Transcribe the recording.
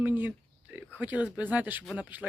Мені хотілося б, знаєте, щоб вона прийшла.